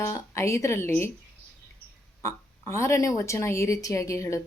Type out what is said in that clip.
5ರಲ್ಲಿ 6ನೇ ವಚನ ಈ ರೀತಿಯಾಗಿ ಹೇಳುತ್ತೆ.